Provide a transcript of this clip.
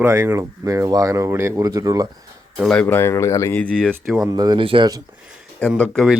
അഭിപ്രായങ്ങളും വാഹന വിപണിയെ കുറിച്ചിട്ടുള്ള നിങ്ങളുടെ അഭിപ്രായങ്ങൾ, അല്ലെങ്കിൽ GST വന്നതിന് ശേഷം എന്തൊക്കെ.